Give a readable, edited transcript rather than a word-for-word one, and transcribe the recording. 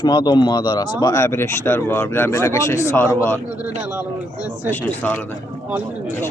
Manat 10 manat arası. Bax əbrəşlər var, bir dənə belə qəşəng sarı var. Qəşəng sarıdır. Qəşəng.